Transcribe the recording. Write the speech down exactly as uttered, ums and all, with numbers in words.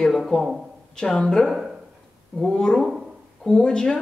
Com Chandra, Guru, Kuja.